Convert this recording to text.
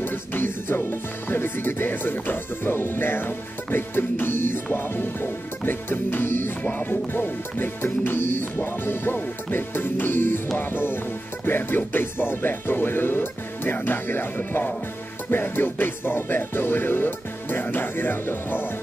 Shoulders, knees and toes. Let me see you dancing across the floor now. Make them knees wobble, roll. Make them knees wobble, roll. Make them knees wobble, roll. Make them knees wobble. Grab your baseball bat, throw it up. Now knock it out the park. Grab your baseball bat, throw it up. Now knock it out the park.